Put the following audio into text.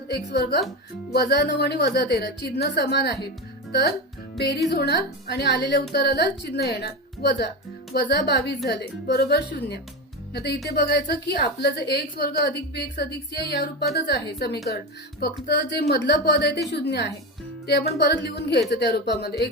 X वर्ग वजा 9 आणि वजा 13, चिन्ह समान आहेत, तर बेरीज होणार आणि आलेल्या उत्तराला चिन्ह येणार वजा. वजा 22 झाले, बरोबर 0. आता इथे बघायचं की आपलं जे एक्स वर्ग अधिक बी एक्स अधिक सी या रूपातच आहे समीकरण, फक्त जे मधलं पद आहे ते 0 आहे. ते आपण परत लिहून घ्यायचं त्या रूपामध्ये.